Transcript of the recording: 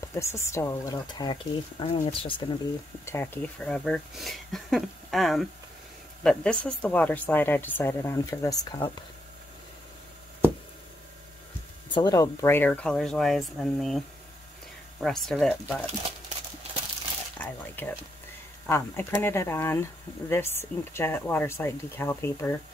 This is still a little tacky. I think it's just going to be tacky forever. But this is the Waterslide I decided on for this cup. It's a little brighter colors-wise than the rest of it, but I like it. I printed it on this inkjet Waterslide decal paper.